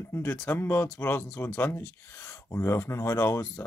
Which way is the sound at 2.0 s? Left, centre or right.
Left.